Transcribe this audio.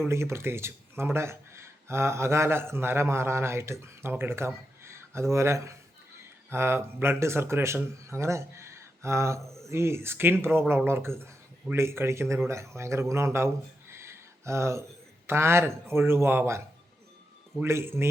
ഉള്ളിക്ക് പ്രത്യേകിച്ചും നമ്മുടെ അകാല നര മാറാനായിട്ട് നമുക്കെടുക്കാം. അതുപോലെ ബ്ലഡ് സർക്കുലേഷൻ, അങ്ങനെ ഈ സ്കിൻ പ്രോബ്ലം ഉള്ളവർക്ക് ഉള്ളി കഴിക്കുന്നതിലൂടെ ഭയങ്കര ഗുണമുണ്ടാവും. താരൻ ഒഴിവാവാൻ ഉള്ളി.